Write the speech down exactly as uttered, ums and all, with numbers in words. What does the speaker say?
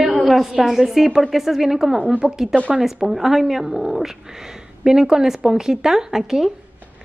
Bastante, sí, porque estas vienen como un poquito con esponja. Ay, mi amor. Vienen con esponjita aquí.